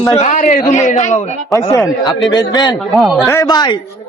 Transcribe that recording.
আরে তুমি পাইছেন? আপনি বেচবেন? এই ভাই।